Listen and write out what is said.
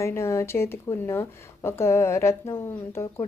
ఆయన చేతికి ఉన్న ఒక రత్నంతో కూడిన.